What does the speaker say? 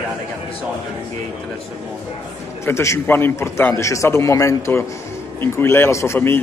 Che ha bisogno di un gate verso il mondo. 35 anni importanti, c'è stato un momento in cui lei e la sua famiglia